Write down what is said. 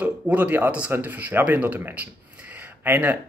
oder die Altersrente für schwerbehinderte Menschen. Eine